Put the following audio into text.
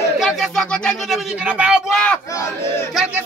Kèlkeswa kote nou Dominiken ap ba yo bwa. Kèlkeswa.